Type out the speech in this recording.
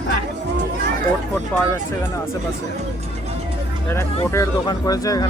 Coat ফোট পাওয়া যাচ্ছে এখানে আশেপাশে। এখানে কোটের দোকান করেছে এখানে।